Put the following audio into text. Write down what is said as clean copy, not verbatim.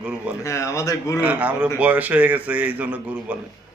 গুরু বলে। হ্যাঁ, আমাদের গুরু। আমরা বয়স হয়ে গেছে এই জন্য গুরু বলে।